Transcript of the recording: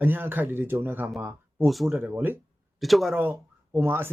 အညံ့အခိုက်လေးတွေကြုံတဲ့အခါမှာပိုဆိုးတတ်တယ်ပေါ့လေ။တချို့ကတော့ဟိုမှာအ